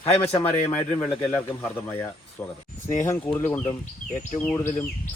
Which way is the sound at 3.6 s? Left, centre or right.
Left.